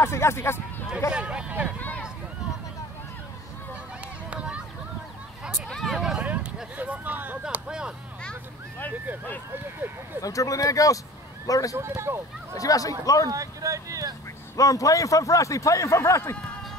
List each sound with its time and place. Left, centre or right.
0.0 s speech: left
1.1 s speech: centre
1.8 s a sound: centre
4.3 s a sound: centre
5.7 s speech: centre
6.2 s speech: centre
7.5 s speech: centre
10.2 s a man's voice: left
11.7 s speech: right
12.5 s a man's voice: left
13.3 s speech: right
14.6 s a man's voice: left